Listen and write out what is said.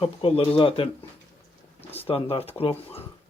Kapı kolları zaten standart krom.